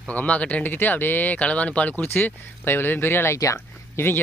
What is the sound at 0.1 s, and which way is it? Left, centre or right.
Speech, left.